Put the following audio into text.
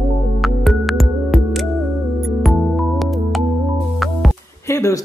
हे दोस्तों।